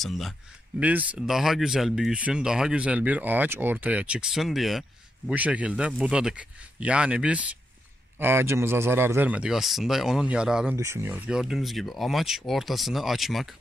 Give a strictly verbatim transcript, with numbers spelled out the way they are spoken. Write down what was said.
Aslında biz daha güzel büyüsün, daha güzel bir ağaç ortaya çıksın diye bu şekilde budadık. Yani biz ağacımıza zarar vermedik aslında, onun yararını düşünüyoruz. Gördüğünüz gibi amaç ortasını açmak.